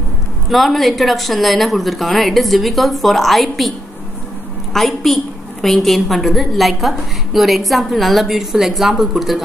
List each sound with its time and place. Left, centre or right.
0.5 s a woman's voice: centre
4.7 s a woman's voice: centre